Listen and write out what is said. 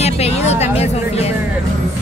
Mi apellido también son fieles.